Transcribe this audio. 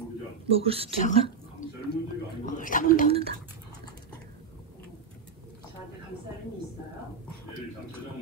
먹을 수도 있나? 다 먹는다. 저한테 감쌀 힘이 있어요?